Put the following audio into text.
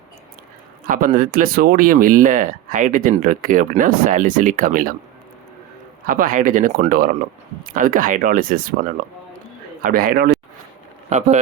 அப்போ அந்த இடத்துல சோடியம் இல்லை, ஹைட்ரஜன் இருக்குது அப்படின்னா சாலிசிலிக் அமிலம். அப்போ ஹைட்ரஜனை கொண்டு வரணும், அதுக்கு ஹைட்ராலிசிஸ் பண்ணணும். அப்படி அப்போ.